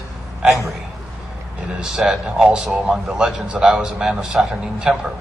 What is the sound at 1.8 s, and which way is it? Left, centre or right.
A man's voice, centre.